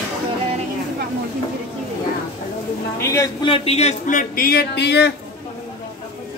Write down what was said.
3 10, 3 10, 3 3.